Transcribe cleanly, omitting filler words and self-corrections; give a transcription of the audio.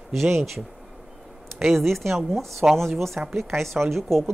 Gente, existem algumas formas de você aplicar esse óleo de coco.